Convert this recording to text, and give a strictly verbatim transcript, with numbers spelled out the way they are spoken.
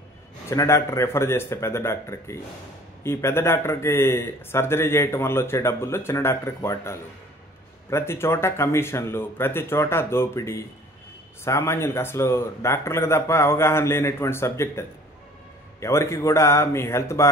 చిన్న doctor refer చేస్తే పెద్ద డాక్టర్కి, ఈ పెద్ద డాక్టర్కి సర్జరీ చేయటం వల్ల వచ్చే డబ్బుల్లో చిన్న డాక్టర్కి వాటాలు, ప్రతి చోట కమిషన్లు, ప్రతి చోట దోపిడీ. సామాన్యులకు అసలు డాక్టర్లకు తప్ప అవగాహన లేనటువంటి సబ్జెక్ట్ అది. ఎవరికి కూడా మీ హెల్త్ బాగా.